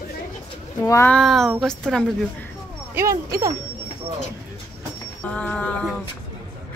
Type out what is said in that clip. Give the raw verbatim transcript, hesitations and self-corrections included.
Wow, कस्तो राम्रो view. Even इता।